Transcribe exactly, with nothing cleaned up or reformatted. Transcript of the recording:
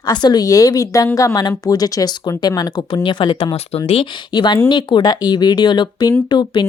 అసలు ఏ విధంగా మనం పూజ చేసుకుంటే మనకు పుణ్య ఫలితం వస్తుంది, ఇవన్నీ కూడా ఈ వీడియోలో pin to pin.